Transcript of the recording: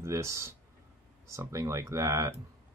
This, something like that.